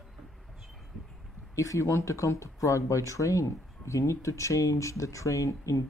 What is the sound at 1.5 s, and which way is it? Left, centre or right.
Speech, left.